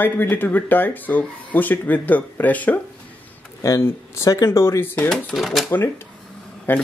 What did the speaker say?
Might be a little bit tight, so push it with the pressure. And second door is here, so open it and